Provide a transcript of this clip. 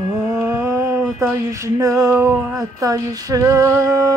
Oh, I thought you should know. I thought you should.